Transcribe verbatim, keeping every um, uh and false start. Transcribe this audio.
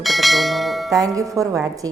ഇഷ്ടപ്പെട്ടെന്ന് തോന്നുന്നു. Thank you for watching.